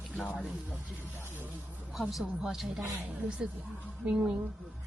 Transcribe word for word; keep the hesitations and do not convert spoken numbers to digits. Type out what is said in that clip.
อีกรอบหนึ่ง ความสูงพอใช้ได้ รู้สึกวิงวิง